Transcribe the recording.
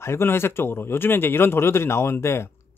밝은 회색 쪽으로. 요즘에 이제 이런 도료들이 나오는데.